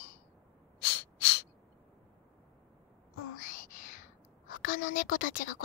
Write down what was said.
他の猫たちが。